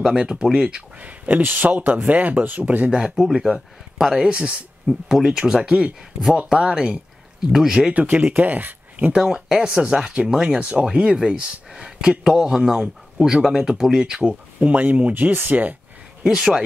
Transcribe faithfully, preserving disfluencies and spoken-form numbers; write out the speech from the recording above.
Julgamento político. Ele solta verbas, o presidente da República, para esses políticos aqui votarem do jeito que ele quer. Então, essas artimanhas horríveis que tornam o julgamento político uma imundície, isso aí.